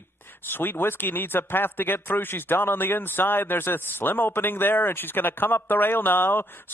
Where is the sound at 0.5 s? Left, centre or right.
Left.